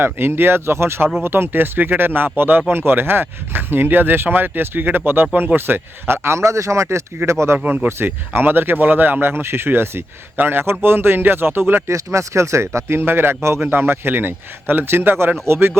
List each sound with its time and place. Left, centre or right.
0.0 s speech: right
11.9 s speech: right